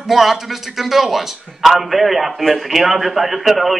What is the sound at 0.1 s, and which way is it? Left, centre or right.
A man's voice, centre.